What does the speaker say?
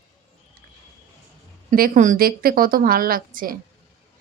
দেখুন, দেখতে কত ভালো লাগছে।